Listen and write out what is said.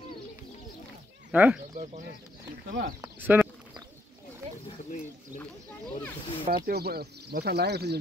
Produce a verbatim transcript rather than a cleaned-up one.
हाँ सुनो बात मथा लाए।